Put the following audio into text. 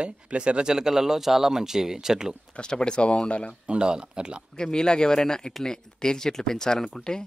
Plus ఎర్ర చిలకలలో చాలా మంచివి చెట్లు. కష్టపడే స్వభావం ఉండాలా? ఉండాలి అట్లా. ఓకే, మీలాగా ఎవరైనా ఇట్లనే టేకు చెట్లు పెంచాలనుకుంటే?